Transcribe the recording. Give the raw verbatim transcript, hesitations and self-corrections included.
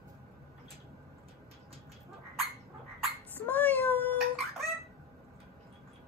Smile.